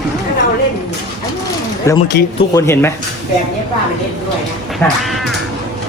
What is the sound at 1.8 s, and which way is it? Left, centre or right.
Speech, centre.